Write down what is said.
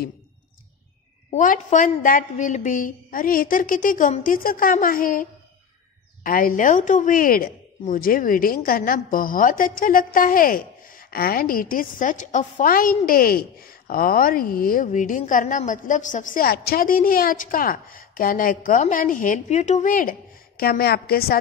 What fun that will be! अरे, हे तर किती गमतीचं काम आहे. I love to weed. मुझे वीडिंग करना बहुत अच्छा लगता है. And it is such a fine day. और ये वीडिंग करना मतलब सबसे अच्छा दिन है आज का. Can I come and help you to weed? क्या मैं आपके साथ